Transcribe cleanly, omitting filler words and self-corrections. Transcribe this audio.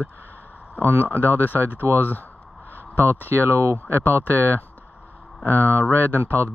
On the other side it was part yellow, part red and part